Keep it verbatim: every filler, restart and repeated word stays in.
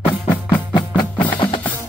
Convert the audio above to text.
(no speech)